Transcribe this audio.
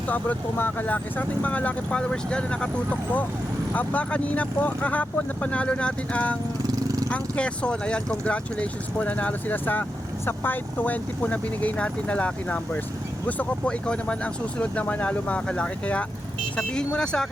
Abroad po, mga kalaki. Sa ating mga lucky followers dyan na nakatutok po. Aba, kanina po, kahapon na panalo natin ang Quezon. Ayan, congratulations po. Nanalo sila sa 520 po na binigay natin na lucky numbers. Gusto ko po ikaw naman ang susunod na manalo, mga kalaki. Kaya sabihin mo na sa akin.